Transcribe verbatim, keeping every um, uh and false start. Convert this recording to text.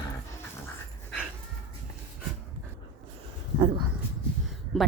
అదిగో.